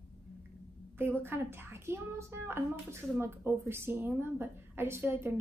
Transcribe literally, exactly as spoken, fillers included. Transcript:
They look kind of tacky almost now. I don't know if it's because I'm like overseeing them, but I just feel like they're